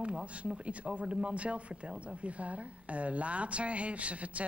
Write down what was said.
Was, nog iets over de man zelf verteld, over je vader? Later heeft ze verteld.